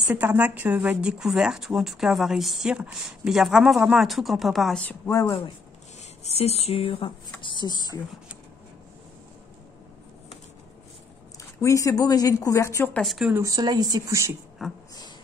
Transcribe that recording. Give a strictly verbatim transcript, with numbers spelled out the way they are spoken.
Cette arnaque va être découverte, ou en tout cas va réussir. Mais il y a vraiment, vraiment un truc en préparation. Ouais, ouais, ouais. C'est sûr, c'est sûr. Oui, il fait beau, mais j'ai une couverture parce que le soleil, il s'est couché. Hein.